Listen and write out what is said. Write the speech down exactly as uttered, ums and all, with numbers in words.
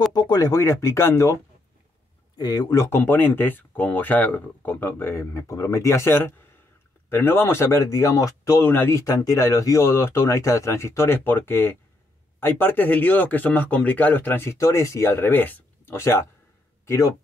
A poco les voy a ir explicando eh, los componentes, como ya eh, me comprometí a hacer, pero no vamos a ver, digamos, toda una lista entera de los diodos, toda una lista de transistores, porque hay partes del diodo que son más complicadas los transistores y al revés. O sea, quiero